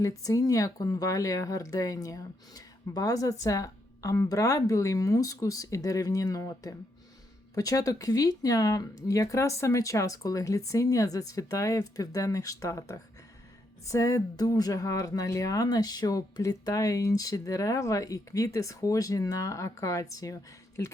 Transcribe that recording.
Гліцинія конвалія гарденія. База — це амбра, білий мускус і деревні ноти. Початок квітня якраз саме час, коли гліцинія зацвітає в південних штатах. Це дуже гарна ліана, що оплітає інші дерева, і квіти схожі на акацію. Тільки